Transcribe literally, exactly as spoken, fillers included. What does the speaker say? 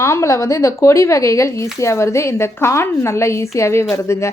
ஃபார்மில் வந்து இந்த கொடி வகைகள் ஈஸியாக வருது. இந்த கார்ன் நல்லா ஈஸியாகவே வருதுங்க.